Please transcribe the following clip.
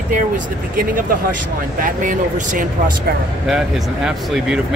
There was the beginning of the Hush line, Batman over San Prospero. That is an absolutely beautiful.